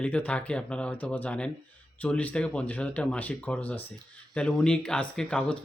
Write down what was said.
থাকে, আপনারা হয়তো বা জানেন, 40 থেকে 50 হাজার টাকা মাসিক খরচ আছে। তাহলে উনি আজকে কাগজ।